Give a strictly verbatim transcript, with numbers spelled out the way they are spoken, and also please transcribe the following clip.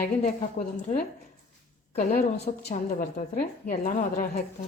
ಮ್ಯಾಗಿಂದ ಯಾಕೆ ಹಾಕೋದಂದ್ರೆ ಕಲರ್ ಒಂದು ಸ್ವಲ್ಪ ಚಂದ ಬರ್ತೈತೆ ರೀ. ಎಲ್ಲನೂ ಅದ್ರಾಗ ಹಾಕ್ತಾರೆ.